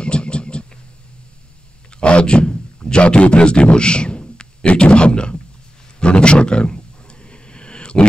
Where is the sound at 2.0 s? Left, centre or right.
Left.